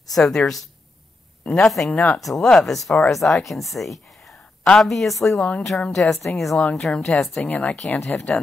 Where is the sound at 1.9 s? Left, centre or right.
Left.